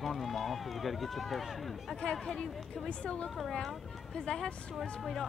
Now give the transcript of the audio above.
Going to the mall because we got to get you a pair of shoes. Okay, can we still look around? Because they have stores we don't.